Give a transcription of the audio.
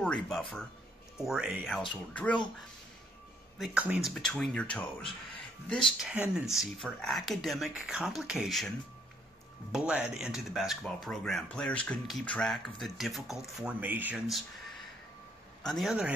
Buffer or a household drill that cleans between your toes. This tendency for academic complication bled into the basketball program. Players couldn't keep track of the difficult formations. On the other hand,